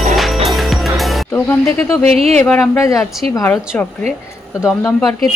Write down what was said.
তো ওখান থেকে তো বেরিয়ে এবার আমরা যাচ্ছি ভারত চক্রে। তো দমদম পার্কে।